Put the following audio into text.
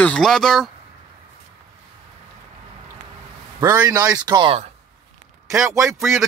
Is leather. Very nice car. Can't wait for you to